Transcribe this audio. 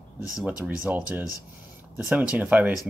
This is what the result is. The 17 5/8